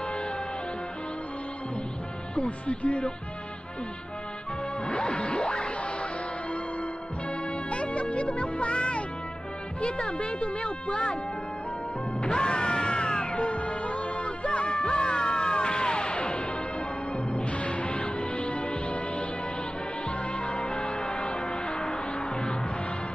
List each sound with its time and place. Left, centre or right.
2.3 s speech: left
4.8 s music: left
7.7 s music: left
9.8 s speech: left
12.2 s music: left
13.4 s music: left
17.5 s music: left